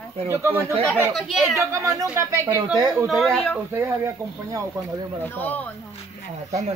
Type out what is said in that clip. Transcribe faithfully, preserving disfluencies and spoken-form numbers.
Pero yo como nunca usted, pero, yo como nunca pequé con pero usted, un usted ya, novio. Usted ya había acompañado cuando había embarazada. No, no. Ah, estando